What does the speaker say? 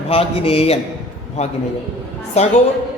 Bhagineyan.